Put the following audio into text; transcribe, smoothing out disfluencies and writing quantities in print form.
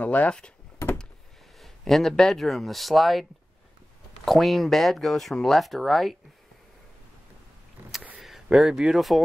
The left. In the bedroom, the slide queen bed goes from left to right. Very beautiful.